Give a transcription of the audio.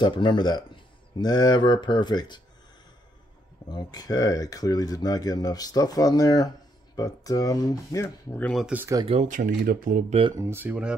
Up, remember that. Never perfect. Okay, I clearly did not get enough stuff on there, but yeah, we're gonna let this guy go, turn the heat up a little bit and see what happens.